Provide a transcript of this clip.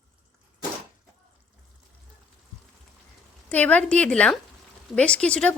তো এবার দিয়ে দিলাম বেশ কিছুটা।